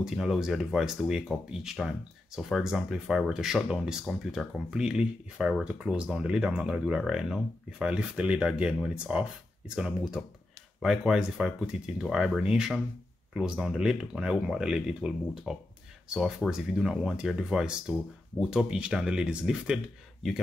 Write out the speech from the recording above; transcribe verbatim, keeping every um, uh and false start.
Booting allows your device to wake up each time. So for example, if I were to shut down this computer completely, if I were to close down the lid, I'm not gonna do that right now. If I lift the lid again when it's off, it's gonna boot up. Likewise, if I put it into hibernation, close down the lid, when I open up the lid, it will boot up. So of course, if you do not want your device to boot up each time the lid is lifted, you can